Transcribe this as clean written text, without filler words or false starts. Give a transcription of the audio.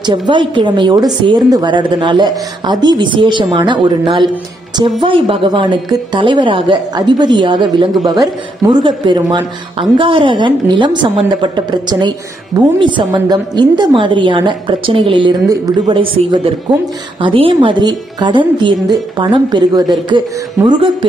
செவ்வாய்க்கிழமையோடு சேர்ந்து வர்றதுனால அதி விசேஷமான ஒரு நாள். செவ்வாய் பகவானுக்கு தலைவராக அதிபதியாக விளங்குபவர் முருகப்பெருமான். அங்காரகன் நிலம் சம்பந்தப்பட்ட பிரச்சனை, பூமி சம்பந்தம், இந்த மாதிரியான பிரச்சனைகளிலிருந்து விடுபடை செய்வதற்கும் அதே மாதிரி கடன் தீர்ந்து பணம் பெருகுவதற்கு முருகப்பெருமான்.